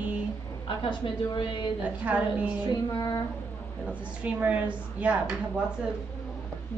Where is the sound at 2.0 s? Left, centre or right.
Centre.